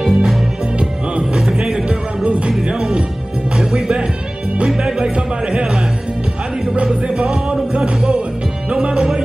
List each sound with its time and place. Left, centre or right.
0.0 s music: centre
0.7 s music: right
1.4 s music: centre
1.9 s music: right
6.7 s music: centre
8.8 s music: centre